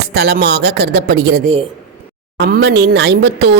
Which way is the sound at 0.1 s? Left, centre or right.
Right.